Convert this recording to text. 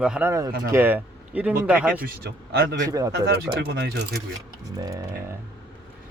하나는 어떻게 1인당 뭐 되게 하나씩 두시죠. 아, 네. 한 집에 놔둬야 될까요? 사람씩 들고 다니셔도 되고요. 네.